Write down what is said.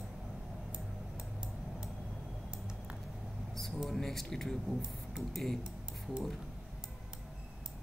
So next it will move to A4.